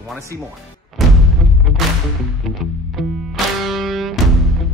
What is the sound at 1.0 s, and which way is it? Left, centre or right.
Artillery fire, centre.